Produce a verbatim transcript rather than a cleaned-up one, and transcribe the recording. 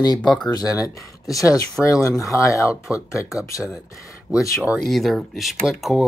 Buckers in it. This has Fralin high output pickups in it, which are either split coil.